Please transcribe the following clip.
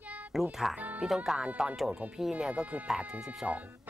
รูปถ่ายพี่ต้องการตอนโจทย์ของพี่เนี่ยก็คือ8ถึง12